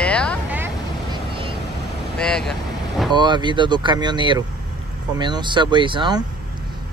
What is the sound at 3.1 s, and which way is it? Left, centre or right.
Speech, centre.